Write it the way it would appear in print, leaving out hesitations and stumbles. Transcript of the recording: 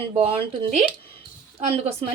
బాగుంటుంది. అందుకోసమని.